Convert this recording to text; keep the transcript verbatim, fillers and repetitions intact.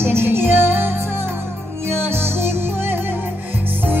也草也是花。